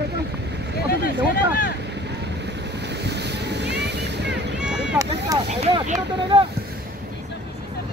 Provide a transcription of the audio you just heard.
De vuelta. Ahí está, ahí va, ciérrate, Naila.